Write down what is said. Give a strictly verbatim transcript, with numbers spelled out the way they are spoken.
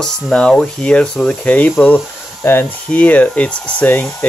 Now here through the cable, and here it's saying.